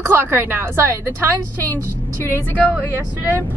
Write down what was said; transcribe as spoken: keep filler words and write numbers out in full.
O'clock right now. Sorry, the times changed two days ago, yesterday.